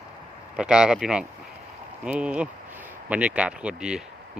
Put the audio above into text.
ปากกาครับพี่น้อง โอ้ บรรยากาศโคตรดี